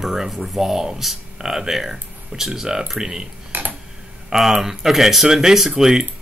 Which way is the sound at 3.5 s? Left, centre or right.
Right.